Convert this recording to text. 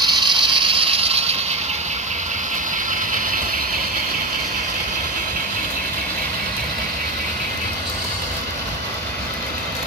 (no speech)